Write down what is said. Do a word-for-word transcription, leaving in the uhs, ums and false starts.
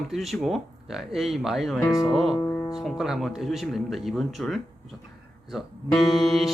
떼주시고, 자, A 마이너에서 손가락 한번 떼주시면 됩니다. 이 번 줄. 그죠? 그래서 미.